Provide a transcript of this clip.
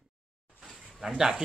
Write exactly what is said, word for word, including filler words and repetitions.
หลังจากที่